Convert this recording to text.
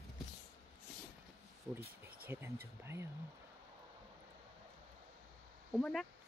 우리 집에 계단 좀 봐요. 어머나!